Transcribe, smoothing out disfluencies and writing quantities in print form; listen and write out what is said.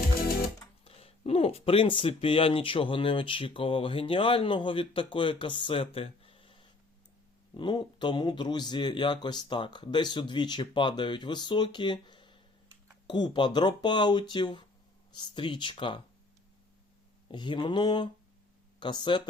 Ну, в принципі, я нічого не очікував геніального від такої касети. Ну, тому, друзі, якось так. Десь удвічі падають високі, купа дропаутів, стрічка гімно, касета.